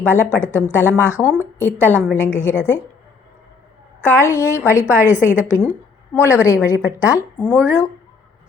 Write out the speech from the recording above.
பலப்படுத்தும் தலமாகவும் இத்தலம் விளங்குகிறது. காளியை வழிபாடு செய்த பின் மூலவரை வழிபட்டால் முழு.